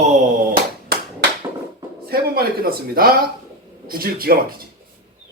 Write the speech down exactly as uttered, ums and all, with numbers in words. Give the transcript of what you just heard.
세 번 만에 끝났습니다. 구질 기가 막히지.